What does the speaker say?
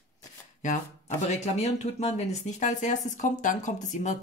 Ja, aber reklamieren tut man, wenn es nicht als erstes kommt, dann kommt es immer.